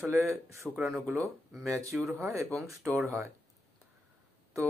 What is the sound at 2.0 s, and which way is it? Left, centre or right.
Speech, centre.